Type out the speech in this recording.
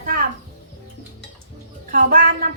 ถ้า เข้าบ้านน้ำ